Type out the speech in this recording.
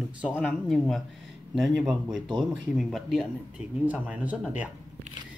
Được rõ lắm, nhưng mà nếu như vào buổi tối mà khi mình bật điện ấy, thì những dòng này nó rất là đẹp.